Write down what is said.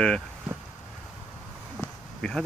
We had